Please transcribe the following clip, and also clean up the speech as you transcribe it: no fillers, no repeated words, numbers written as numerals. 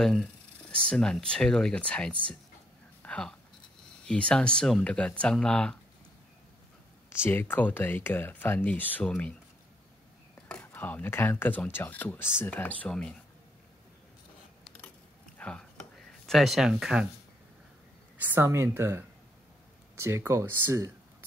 是蛮脆弱的一个材质。好，以上是我们这个张拉结构的一个范例说明。好，我们来看各种角度示范说明。好，再想想看，上面的结构是。